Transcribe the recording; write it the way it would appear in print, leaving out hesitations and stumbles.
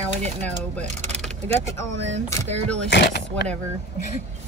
We didn't know, but we got the almonds. They're delicious, whatever.